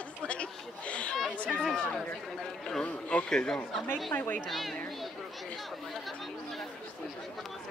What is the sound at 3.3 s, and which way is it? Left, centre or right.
Speech, centre.